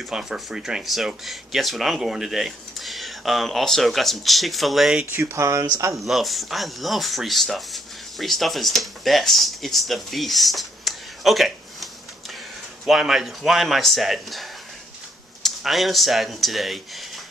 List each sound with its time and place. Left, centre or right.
0.0 s speech: centre
5.1 s speech: right
6.0 s speech: centre